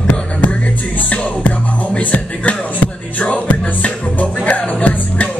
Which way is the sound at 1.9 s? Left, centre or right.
Left.